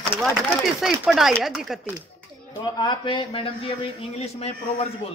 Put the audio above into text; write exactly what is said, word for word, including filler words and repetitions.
वाह जी, कति सही पढ़ाई है जी कति। तो आप मैडम जी अभी इंग्लिश में प्रोवर्ब्स बोल।